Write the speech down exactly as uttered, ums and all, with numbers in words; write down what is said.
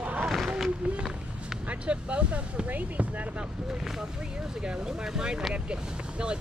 I took both of them for rabies and that about four, about three years ago, which reminds me, I got to get Nellie.